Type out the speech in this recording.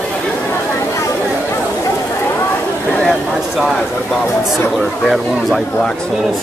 If they had my size, I'd have bought one similar. They had one that was like black soles.